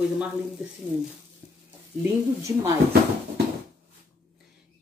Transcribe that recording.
Coisa mais linda desse mundo. Lindo demais.